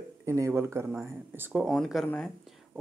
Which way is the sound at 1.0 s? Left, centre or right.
Right.